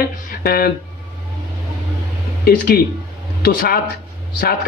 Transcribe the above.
हैं इसकी, तो 7।